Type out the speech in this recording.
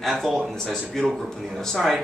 Ethyl and this isobutyl group on the other side.